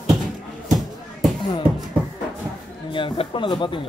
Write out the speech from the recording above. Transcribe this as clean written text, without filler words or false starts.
நீங்கள் கட் பண்ணதை பார்த்தீங்களா?